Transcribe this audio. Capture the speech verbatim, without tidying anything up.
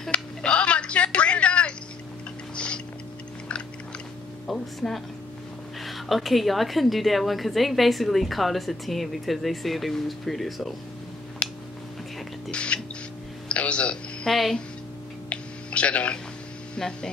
Oh, my chest. Brenda. Oh, snap. Okay, y'all, I couldn't do that one because they basically called us a ten because they said it was pretty, so. Okay, I got this one. Hey, what's up? Hey. What y'all doing? Nothing.